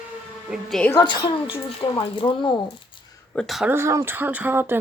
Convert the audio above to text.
왜 내가 촬영 찍을 때만 이러노? 왜 다른 사람 촬영할 때?